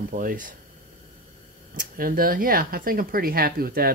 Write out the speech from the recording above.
Place. And yeah, I think I'm pretty happy with that.